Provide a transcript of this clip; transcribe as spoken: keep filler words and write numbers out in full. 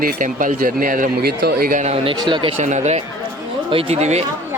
Temple journey ಆದರೆ ಮುಗೀತು. ಈಗ ನಾವು ನೆಕ್ಸ್ಟ್ ಲೊಕೇಶನ್ ಆದರೆ ಹೋಯ್ತಿದ್ದೀವಿ.